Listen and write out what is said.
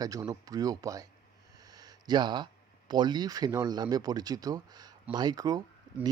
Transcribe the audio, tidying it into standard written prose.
জনপ্রিয় উপায়, যা পলিফেনল নামে পরিচিত মাইক্রো।